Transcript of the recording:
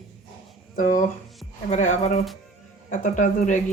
তো এবারে আবারও এতটা দূরে গিয়ে।